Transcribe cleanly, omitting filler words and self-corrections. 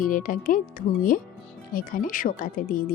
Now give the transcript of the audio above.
চিড়েটাকে ধুয়ে এখানে শোকাতে দিয়ে।